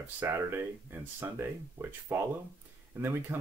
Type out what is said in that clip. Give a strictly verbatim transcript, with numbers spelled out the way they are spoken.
Saturday and Sunday, which follow. And then we come